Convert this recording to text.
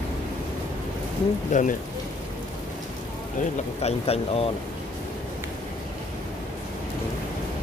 ដល់នេះនេះលឹកកាញ់កាញ់ល្អណា។